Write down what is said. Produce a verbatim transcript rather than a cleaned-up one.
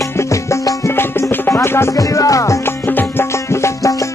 वाह कासकली वाह।